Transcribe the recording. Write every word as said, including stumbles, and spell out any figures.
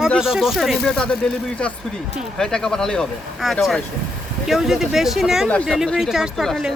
যারা দশটা নেবে তাদের delivery charge free, হ্যাঁ টাকা পাঠালেই হবে। আচ্ছা, কেউ যদি বেশি নেন ডেলিভারি চার্জ পাঠালে।